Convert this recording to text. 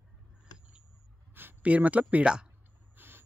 पीर मतलब पीड़ा।